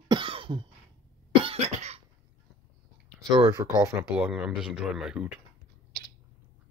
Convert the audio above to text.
Sorry for coughing up a lung, I'm just enjoying my hoot.